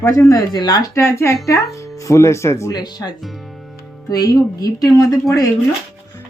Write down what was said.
পছন্দ হয়েছে। লাস্টে আছে একটা ফুলের সাজি। ফুলের সাজি। তো এই হোক গিফটের মধ্যে পড়ে এগুলো।